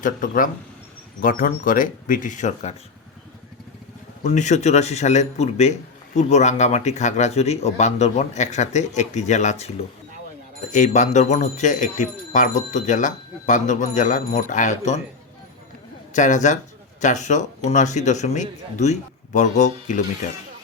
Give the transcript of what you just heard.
চট্টগ্রাম গঠন করে ব্রিটিশ সরকার। 1984 সালের পূর্বে পূর্ব রাঙ্গামাটি, খাগড়াছড়ি ও বান্দরবন একসাথে একটি জেলা ছিল। এই বান্দরবন হচ্ছে একটি পার্বত্য জেলা। বান্দরবন জেলার মোট আয়তন 4479.2 বর্গ কিলোমিটার।